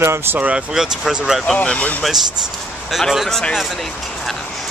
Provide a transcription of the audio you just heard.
No, I'm sorry, I forgot to press the red button and we missed. I don't have any cash.